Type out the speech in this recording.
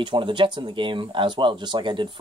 Each one of the jets in the game as well, just like I did for